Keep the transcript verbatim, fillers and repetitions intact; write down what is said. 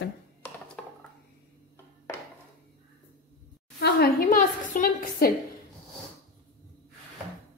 Ահա, հիմա սկսում եմ քսել։